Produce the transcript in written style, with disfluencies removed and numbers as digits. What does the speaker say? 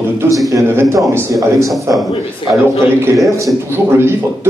De deux écrivains de 20 ans, mais c'est avec sa femme. Oui, alors qu'avec Keller, c'est toujours le livre de